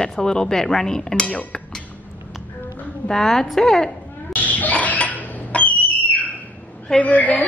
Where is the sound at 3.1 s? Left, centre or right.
Centre.